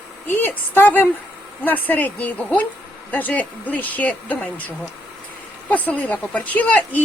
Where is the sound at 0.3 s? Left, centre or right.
Left.